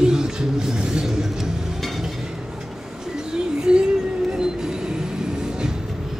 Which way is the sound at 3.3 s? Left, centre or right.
Centre.